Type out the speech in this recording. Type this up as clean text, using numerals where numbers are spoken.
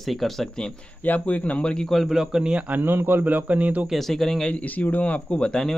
कर सकते हैं। या आपको एक नंबर की कॉल ब्लॉक करनी है, unknown call block करनी है तो कैसे करेंगे, इसी वीडियो में आपको बताने।